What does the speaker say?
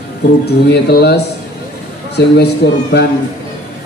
Kerudunge teles, sing wis kurban.